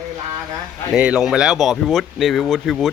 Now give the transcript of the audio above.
นี่ลงไปแล้วบ่อพี่วุฒินี่พี่วุฒิพี่วุฒิ